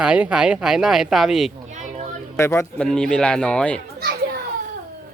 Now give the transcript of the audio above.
หายหน้าหายตาไปอีก ไปเพราะมันมีเวลาน้อย